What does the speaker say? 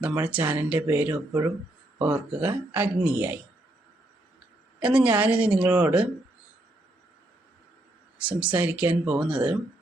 നമ്മുടെ ചാനലിന്റെ പേരും എപ്പോഴും ഓർക്കുക, അഗ്നിയായി. എന്ന് ഞാനിത് നിങ്ങളോട് സംസാരിക്കാൻ പോകുന്നത്.